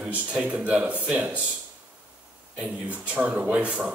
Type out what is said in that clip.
Who's taken that offense and you've turned away from.